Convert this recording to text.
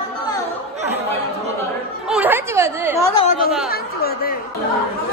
우리 사진 찍어야지. 맞아, 우리 사진 찍어야 돼.